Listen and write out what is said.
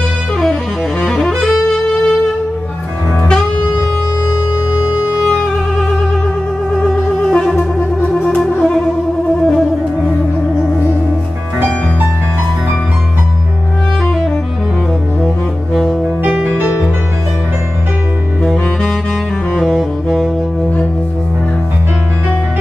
(no speech)